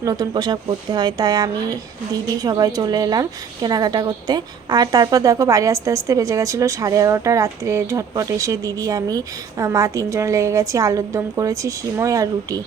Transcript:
নতুন পোশাক পরতে হয়। তাই আমি দিদি সবাই চলে এলাম কেনাকাটা করতে। আর তারপর দেখো বাড়ি আসতে আসতে বেজে গেছিলো 11:30 রাত্রে। ঝটপট এসে দিদি আমি মা তিনজনে লেগে গেছি, আলুর দম করেছি, সিমই আর রুটি।